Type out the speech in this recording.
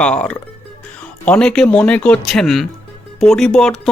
অনেকে মনে করছেন পরিবর্তন।